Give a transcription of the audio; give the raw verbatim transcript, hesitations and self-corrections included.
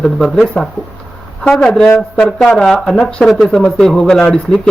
ಬರೆದ್ರೆ ಸಾಕು. ಹಾಗಾದ್ರೆ ಸರ್ಕಾರ ಅನಕ್ಷರತೆ ಸಮಸ್ಯೆ ಹೋಗಲಾಡಿಸ್ಲಿಕ್ಕೆ.